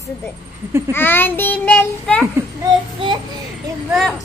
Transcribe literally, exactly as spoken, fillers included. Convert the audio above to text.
ആന്റിന്റെ dress ഇപ്പൊ.